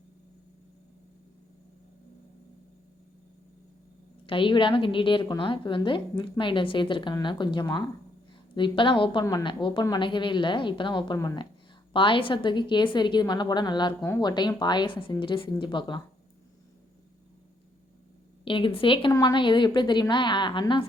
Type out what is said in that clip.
கை விடாமல் கிண்டிகிட்டே இருக்கணும். இப்போ வந்து மில்க் மைடை சேர்த்துருக்கேன் நான் கொஞ்சமாக. இது இப்போ தான் ஓப்பன் பண்ணேன், ஓப்பன் பண்ணவே இல்லை, இப்போ தான் ஓப்பன் பண்ணேன். பாயசத்துக்கு கேசரிக்கு இது மாதிரிலாம் போட்டால் நல்லாயிருக்கும். ஒரு டைம் பாயசம் செஞ்சுட்டு செஞ்சு பார்க்கலாம். எனக்கு இது சேர்க்கணுமானா எது எப்படி தெரியும்னா, அண்ணா.